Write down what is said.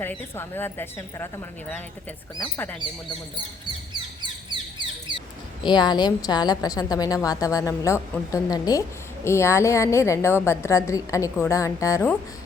అయితే స్వామివారి దర్శనం తర్వాత మనం వివరాలు అయితే తెలుసుకుందాం. పదండి ముందు ముందు. ఈ ఆలయం చాలా ప్రశాంతమైన వాతావరణంలో ఉంటుందండి. ఈ ఆలయాన్ని రెండవ భద్రాద్రి అని కూడా అంటారు.